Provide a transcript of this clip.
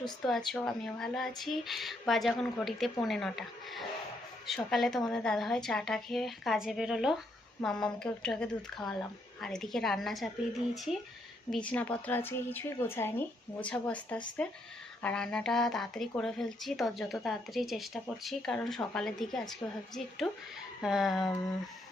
সুস্থ আছো, আমিও ভালো আছি। বাজে এখন ঘড়িতে 8:45। সকালে তোমাদের দাদাভাই চাটা খেয়ে কাজে বেরোলো, মাম্মামকেও একটু আগে দুধ খাওয়ালাম। আর এদিকে রান্না চাপিয়ে দিয়েছি। বিছনাপত্র আজকে কিছুই গোছায়নি, গোছাবো আস্তে আস্তে। আর রান্নাটা তাড়াতাড়ি করে ফেলছি, যত তাড়াতাড়ি চেষ্টা করছি, কারণ সকালের দিকে আজকে ভাবছি একটু।